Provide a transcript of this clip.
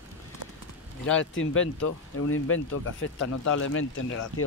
Mirad este invento, es un invento que afecta notablemente en relación.